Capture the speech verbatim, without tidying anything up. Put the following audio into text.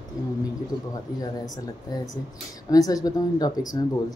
Mummy की तो बहुत ही ज़्यादा ऐसा लगता है ऐसे। मैं सच बताऊँ, इन टॉपिक्स में बोल।